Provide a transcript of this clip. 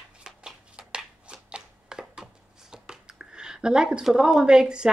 Dan lijkt het vooral een week te zijn.